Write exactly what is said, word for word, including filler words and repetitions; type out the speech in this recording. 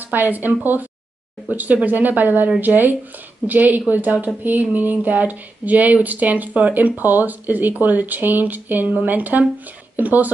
Classified as impulse, which is represented by the letter J. J equals delta P, meaning that J, which stands for impulse, is equal to the change in momentum. Impulse.